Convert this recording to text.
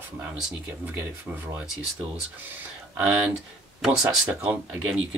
From Amazon. You can get it from a variety of stores. And once that's stuck on, again, you can